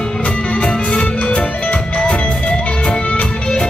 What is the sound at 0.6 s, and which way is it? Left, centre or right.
Music, left.